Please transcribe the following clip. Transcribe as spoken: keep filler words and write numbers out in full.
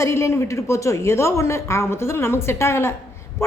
சரியில்லைன்னு விட்டுட்டு போச்சோ, ஏதோ ஒன்று. ஆக மொத்தத்தில் நமக்கு செட் ஆகலை.